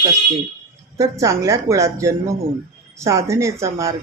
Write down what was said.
असतील तर चांगल्या कुळात जन्म होऊन साधनेचा मार्ग.